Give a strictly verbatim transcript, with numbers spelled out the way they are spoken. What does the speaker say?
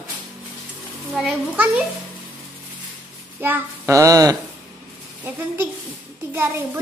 Tiga ribu kan ya? Ya. Ah. Itu tiga ribu.